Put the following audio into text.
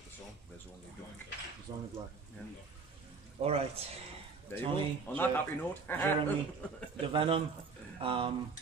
The song, There's Only Black. There's Only Black. Yeah. All right. Tony, There you go. On that happy note. Jeremy, the Venom.